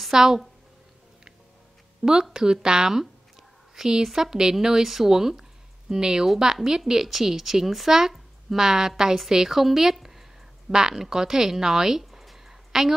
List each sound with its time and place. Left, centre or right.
0.1 s speech: centre
2.0 s speech: right
2.3 s a woman's voice: centre